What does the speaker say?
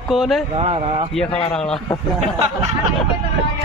कौन है? राणा राणा। ये खड़ा राणा।